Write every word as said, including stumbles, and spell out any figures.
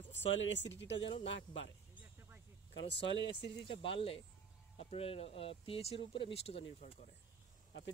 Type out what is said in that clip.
সয়েলের অ্যাসিডিটিটা যেন না বাড়ে, কারণ সয়েলের অ্যাসিডিটিটা বাড়লে আপনার পিএইচের উপরে মিষ্টতা নির্ভর করে। আপনি।